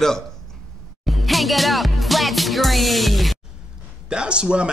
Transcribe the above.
Up. Hang it up, flat screen. That's where I'm